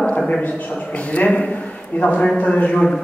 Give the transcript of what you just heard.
També sotspresident, i del 30 de juny.